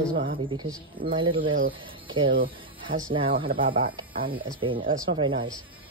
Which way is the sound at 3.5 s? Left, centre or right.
Right.